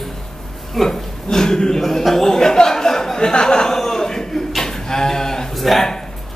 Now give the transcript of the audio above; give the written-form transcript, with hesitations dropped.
Ustaz.